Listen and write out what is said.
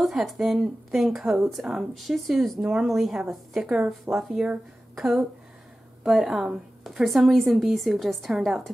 Both have thin, thin coats. Shih Tzus normally have a thicker, fluffier coat, but for some reason Bisu just turned out to